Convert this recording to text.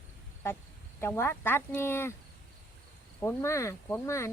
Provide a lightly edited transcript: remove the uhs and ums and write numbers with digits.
ก็จังหวะตัดแหน่ ฝนมา ฝนมา